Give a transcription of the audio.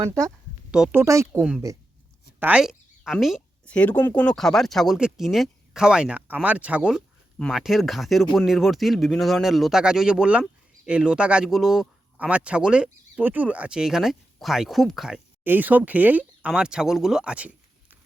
পরিমাণটা ততটাই কমবে। তাই আমি সেরকম কোনো খাবার ছাগলকে কিনে খাওয়াই না। আমার ছাগল মাঠের ঘাসের উপর নির্ভরশীল। বিভিন্ন ধরনের লতা গাছ, ওই যে বললাম, এই লতা গাছগুলো আমার ছাগলে প্রচুর আছে, এখানে খায়, খুব খায়। এই সব খেয়েই আমার ছাগলগুলো আছে।